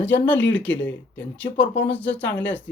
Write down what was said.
ज्यांना लीड केलं आहे त्यांचे परफॉर्मन्स जर चांगले असतील.